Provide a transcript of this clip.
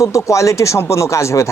অত্যন্ত কোয়ালিটি সম্পন্ন কাজ হয়ে থাকে।